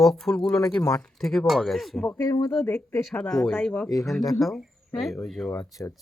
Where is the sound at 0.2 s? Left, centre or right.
Centre.